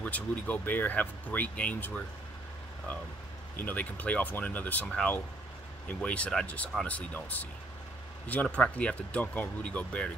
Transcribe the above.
Edwards and Rudy Gobert have great games where, you know, they can play off one another somehow in ways that I just honestly don't see. He's going to practically have to dunk on Rudy Gobert to